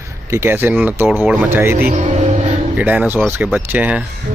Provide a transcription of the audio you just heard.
कि कैसे इन्होंने तोड़ फोड़ मचाई थी। ये डायनासोर्स के बच्चे हैं।